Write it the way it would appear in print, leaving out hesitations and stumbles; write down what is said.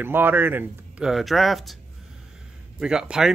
Modern and Draft. We got Pine.